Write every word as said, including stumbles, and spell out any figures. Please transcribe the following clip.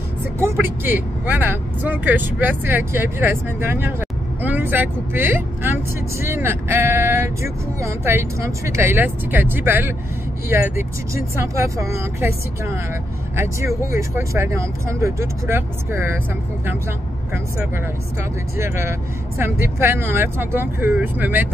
C'est compliqué, voilà. Donc je suis passée à Kiabi la semaine dernière. On nous a coupé un petit jean, euh, du coup en taille trente-huit, la élastique à dix balles. Il y a des petits jeans sympas, enfin un classique hein, à dix euros, et je crois que je vais aller en prendre d'autres couleurs parce que ça me convient bien comme ça, voilà, histoire de dire euh, ça me dépanne en attendant que je me mette.